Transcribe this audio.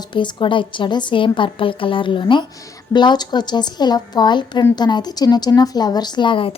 Piece కూడా ఇచ్చాడు same purple కలర్లోనే. బ్లౌజ్కి వచ్చేసి ఇలా ఫాయిల్ ప్రింట్తో అయితే చిన్న చిన్న ఫ్లవర్స్ లాగా అయితే.